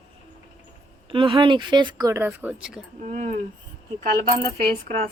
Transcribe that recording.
మొహానికి ఫేస్ కూడా రాసుకోవచ్చుగా. ఈ కలబంద ఫేస్కి.